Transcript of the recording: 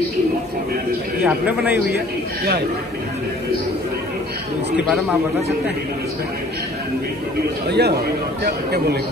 ये आपने बनाई हुई है? क्या है? तो इसके बारे में आप बता सकते हैं? भैया क्या क्या बोलेगा?